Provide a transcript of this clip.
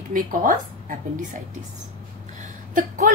It may cause appendicitis. The